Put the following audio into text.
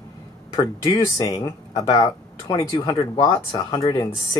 Producing about 2200 watts, 160